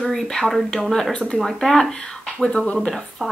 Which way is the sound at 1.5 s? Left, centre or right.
Centre.